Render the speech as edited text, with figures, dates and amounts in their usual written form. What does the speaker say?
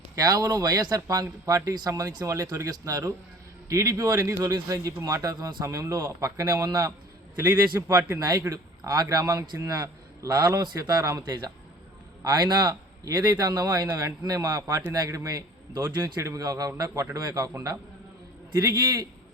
కేవలం వైఎస్ఆర్ పార్టీకి సంబంధించిన వాళ్ళే తొలగిస్తున్నారు, టీడీపీ వారు ఎందుకు తొలగిస్తున్నారని చెప్పి మాట్లాడుతున్న సమయంలో పక్కనే ఉన్న తెలుగుదేశం పార్టీ నాయకుడు, ఆ గ్రామానికి చెందిన లాలం సీతారామతేజ, ఆయన ఏదైతే అన్నామో ఆయన వెంటనే మా పార్టీ నాయకుడిపై దౌర్జన్యం చేయడమే కాకుండా, కొట్టడమే కాకుండా తిరిగి